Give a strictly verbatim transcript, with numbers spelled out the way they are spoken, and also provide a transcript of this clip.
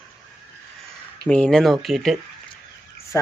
മീനെ നോക്കിയിട്ട്.